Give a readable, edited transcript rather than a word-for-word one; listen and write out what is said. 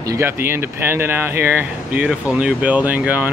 You got the Independent out here, beautiful new building going.